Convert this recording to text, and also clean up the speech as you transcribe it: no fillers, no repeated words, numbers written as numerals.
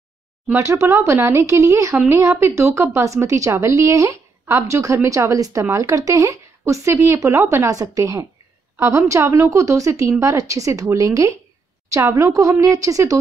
मटर पुलाव बनाने के लिए हमने यहाँ पे 2 कप बासमती चावल लिए हैं। आप जो घर में चावल इस्तेमाल करते हैं उससे भी ये पुलाव बना सकते हैं। अब हम चावलों को 2 से 3 बार अच्छे से धो लेंगे। चावलों को हमने अच्छे से 2